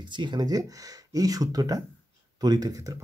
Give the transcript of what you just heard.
লিখছি এখানে যে এই সূত্রটা তড়িতের ক্ষেত্রে।